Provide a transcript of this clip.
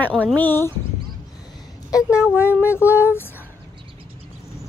On me. And now wearing my gloves.